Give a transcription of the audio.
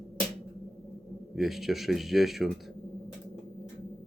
260.